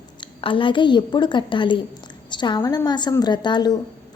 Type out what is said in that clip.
అలాగే ఎప్పుడు కట్టాలి? శ్రావణ మాసం వ్రతాలు.